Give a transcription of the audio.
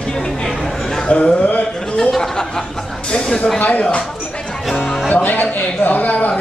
เออเดี๋ยวรู้ เอ๊ะมีเซอร์ไพรส์เหรอ ร้องกันเองด้วย ร้องได้ป่ะ?